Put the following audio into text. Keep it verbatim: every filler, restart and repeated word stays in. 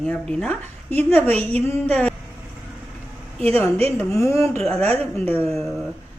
அப்படின்னா இந்த இந்த இதை வந்து இந்த மூன்று, அதாவது இந்த.